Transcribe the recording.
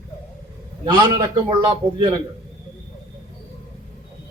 ഞാനടക്കമുള്ള പൊതുജനങ്ങൾ.